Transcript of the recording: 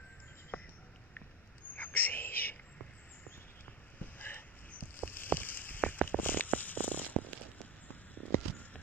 Was siehst du?